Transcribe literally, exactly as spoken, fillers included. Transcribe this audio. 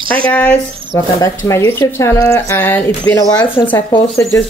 Hi guys, welcome back to my YouTube channel, and it's been a while since I posted just.